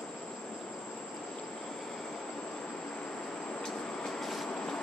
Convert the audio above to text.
(no speech)